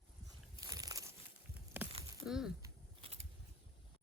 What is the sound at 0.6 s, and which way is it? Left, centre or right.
Biting, centre.